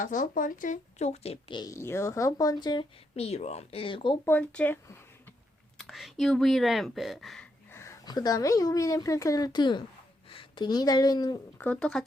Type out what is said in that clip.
다섯 번째 쪽집게, 여섯 번째 mirror, 일곱 번째 UV lamp, 그 다음에 UV lamp를 켜줄 등이 달려있는 것도 같이.